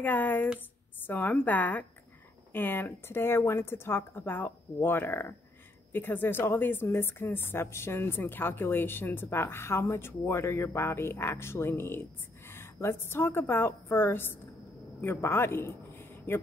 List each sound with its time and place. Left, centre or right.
0.0 s a woman's voice: left